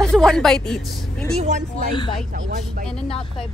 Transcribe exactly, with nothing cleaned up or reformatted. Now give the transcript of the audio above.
One bite each. Hindi one slice bite. One bite. And then not five.